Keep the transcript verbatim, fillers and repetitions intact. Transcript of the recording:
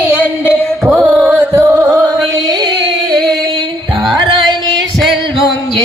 என்று பூத்தூவி தாராய் நீ செல்வம்.